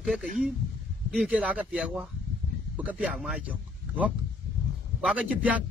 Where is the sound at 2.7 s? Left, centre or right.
Right.